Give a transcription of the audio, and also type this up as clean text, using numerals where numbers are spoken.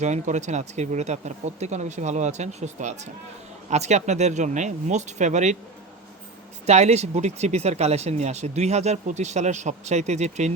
Join করেছেন আজকের ভিডিওতে, আপনারা প্রত্যেকে অনেক বেশি ভালো আছেন, সুস্থ আছেন। আজকে আপনাদের জন্য most favourite stylish boutique three পিসের কালেকশন নিয়ে আসে। 2025 সালের সবচাইতে যে ট্রেন্ডিং।